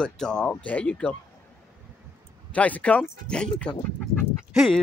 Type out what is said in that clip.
Good dog. There you go. Tyson, come. There you go. Here.